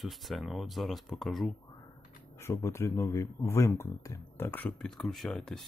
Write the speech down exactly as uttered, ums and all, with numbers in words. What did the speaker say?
Цю сцену. От зараз покажу, що потрібно вимкнути. Так що підключайтесь.